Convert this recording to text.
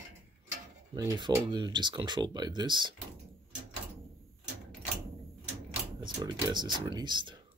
Manifold, which is controlled by this. That's where the gas is released.